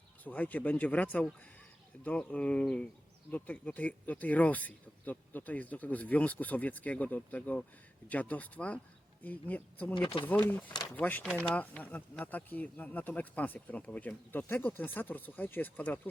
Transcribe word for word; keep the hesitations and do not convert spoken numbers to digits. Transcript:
Słuchajcie, będzie wracał do, do, te, do, tej, do tej Rosji, do, do, do, tej, do tego Związku Sowieckiego, do tego dziadostwa i nie, co mu nie pozwoli właśnie na, na, na, taki, na, na tą ekspansję, którą powiedziałem. Do tego ten Saturn, słuchajcie, jest w kwadraturze.